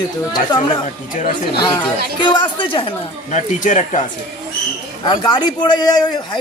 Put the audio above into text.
হচ্ছে তো আমরা। টিচার আছে না কিছু আছে? কেউ আসতে চায় না। না, টিচার একটা আছে। আর গাড়ি পড়ে যায় ওই।